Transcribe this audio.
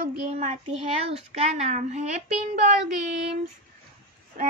Game आती है उसका नाम है पिनबॉल गेम्स।